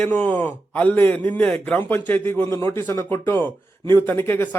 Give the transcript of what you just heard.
ಏನು ಅಲ್ಲಿ ನಿನ್ನೆ ಗ್ರಾಮ ಪಂಚಾಯತಿಗೆ ಒಂದು ನೋಟಿಸ್ ಅನ್ನು ಕೊಟ್ಟು ನೀವು ತನಿಖೆಗೆ.